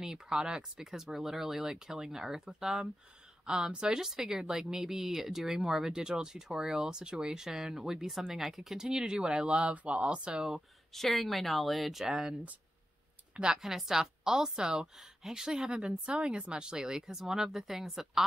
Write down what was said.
Products because we're literally like killing the earth with them. So I just figured like maybe doing more of a digital tutorial situation would be something I could continue to do what I love while also sharing my knowledge and that kind of stuff. Also, I actually haven't been sewing as much lately because one of the things that